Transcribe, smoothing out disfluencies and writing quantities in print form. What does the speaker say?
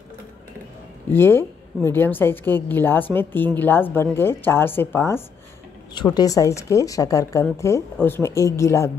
ये medium size के गिलास में 3 गिलास बन गए। 4 से 5 छोटे साइज़ के शकरकंद थे, उसमें 1 गिलास।